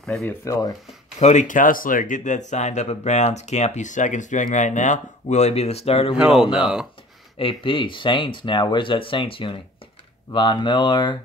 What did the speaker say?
Maybe a filler. Cody Kessler, get that signed up at Browns camp. He's second string right now. Will he be the starter? We don't know. Hell no. AP, Saints now. Where's that Saints uni? Von Miller.